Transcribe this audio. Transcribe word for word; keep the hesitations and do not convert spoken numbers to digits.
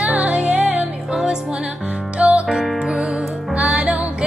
I am. You always wanna talk it through. I don't care.